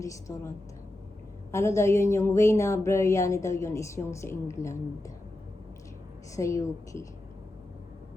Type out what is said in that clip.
Restaurant. Ano daw yun, yung way na biryani daw yun is yung sa England. Sa UK.